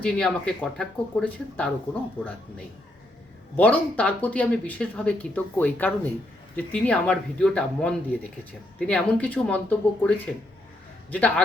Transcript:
যিনি আমাকে কটাক্ষ করেছেন তারও কোনো অপরাধ নেই, বরং তার প্রতি আমি বিশেষভাবে কৃতজ্ঞ এই কারণেই যে তিনি আমার ভিডিওটা মন দিয়ে দেখেছেন। তিনি এমন কিছু মন্তব্য করেছেন যেটা